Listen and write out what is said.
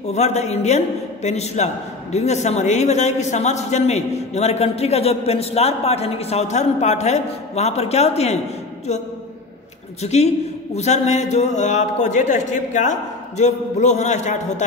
Over the Indian peninsula during the summer. यही वजह है कि समर सीजन में जो हमारे कंट्री का जो पेनिनसुलर पार्ट है, यानी कि साउथर्न पार्ट है, वहाँ पर क्या होती हैं जो चूँकि उधर में जो आपको जेट स्ट्रीम का जो ब्लो होना स्टार्ट होता।